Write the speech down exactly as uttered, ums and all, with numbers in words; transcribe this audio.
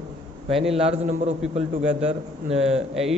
When a large number of people together uh,